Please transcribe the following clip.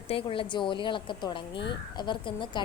ത്തേക്കുള്ള ജോലികളൊക്കെ തുടങ്ങി. ഇവർക്കിന്ന്.